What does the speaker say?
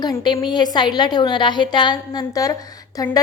घंटे मी हे साईडला ठेवणार आहे. त्यानंतर थंड.